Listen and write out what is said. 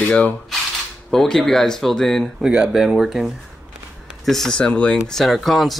To go. But we'll keep you guys filled in. We got Ben working, disassembling center console.